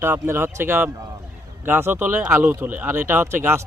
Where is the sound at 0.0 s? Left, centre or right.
Right.